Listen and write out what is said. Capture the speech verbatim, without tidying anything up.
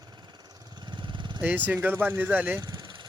हे सिंगल बांधणी झाले.